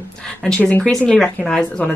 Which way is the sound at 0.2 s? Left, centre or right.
Centre.